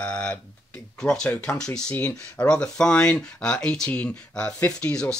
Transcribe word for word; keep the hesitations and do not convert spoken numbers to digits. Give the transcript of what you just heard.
Grotto country scene, a rather fine uh, eighteen fifties or